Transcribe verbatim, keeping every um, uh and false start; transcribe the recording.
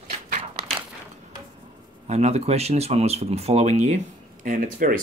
Another question, this one was for the following year, and it's very